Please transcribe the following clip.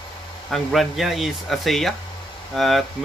Ang brand niya is ASEA. At